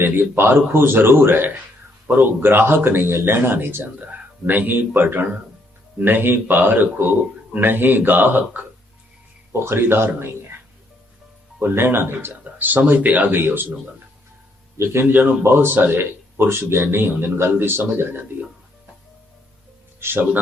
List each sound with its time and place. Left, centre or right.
0.0 s a man's voice: right
9.5 s a man's voice: right
11.6 s a man's voice: right
15.0 s a man's voice: right
20.0 s a man's voice: right